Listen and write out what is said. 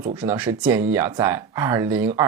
组织呢是建议啊，在2020。